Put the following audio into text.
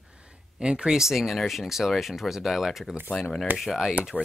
Increasing inertia and acceleration towards the dielectric of the plane of inertia, i.e. towards